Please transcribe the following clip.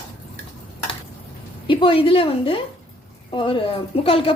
இப்போ இதில் வந்து ஒரு 3/4 கப்.